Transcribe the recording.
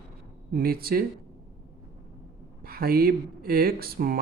নিচে 5x।